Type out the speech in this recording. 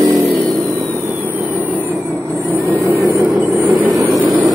(no speech)